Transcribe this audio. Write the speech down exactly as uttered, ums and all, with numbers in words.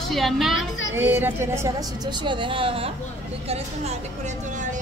Ciana. Ĩĩ, na twĩna ciana citũ ciothe haha, tũikarĩte haha nĩ kũrĩa tũrarĩa.